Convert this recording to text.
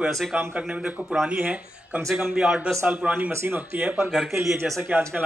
वैसे काम करने में देखो पुरानी है, कम से कम भी 8-10 साल पुरानी मशीन होती है, पर घर के लिए जैसा कि आजकल।